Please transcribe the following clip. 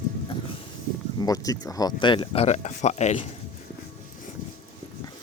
Бутік готель Рафаель.